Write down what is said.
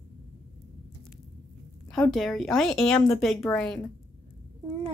How dare you? I am the big brain. No.